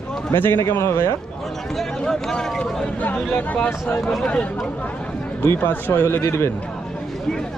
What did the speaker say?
বেচা কিনা কেমন হবে ভাইয়া? 2 লাখ 5-6 বলে দিয়ে দেবো। 2-5-6 হলে দিয়ে দিবেন।